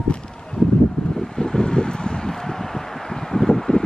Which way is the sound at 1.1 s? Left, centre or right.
Centre.